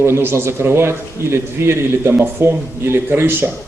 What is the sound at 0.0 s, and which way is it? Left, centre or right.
A man's voice, right.